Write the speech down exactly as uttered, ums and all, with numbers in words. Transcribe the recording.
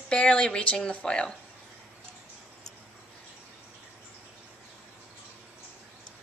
Barely reaching the foil.